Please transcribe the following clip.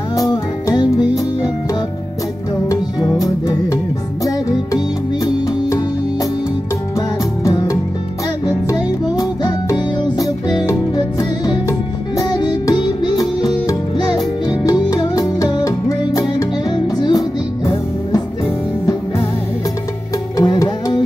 How I envy a cup that knows your lips. Let it be me, my love, and the table that feels your fingertips. Let it be me, let me be your love. Bring an end to the endless days and nights without.